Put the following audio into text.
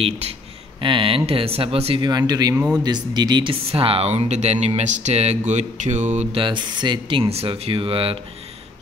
And suppose if you want to remove this delete sound, then you must go to the settings of your